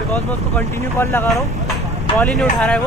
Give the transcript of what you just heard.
Because मैं उसको continue call लगा रहा हूँ, कॉल ही नहीं उठा रहा है वो।